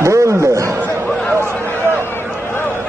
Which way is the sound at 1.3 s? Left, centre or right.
Right.